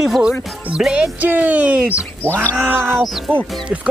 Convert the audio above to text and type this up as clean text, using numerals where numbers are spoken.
Beautiful black chick. Wow. Oh, it's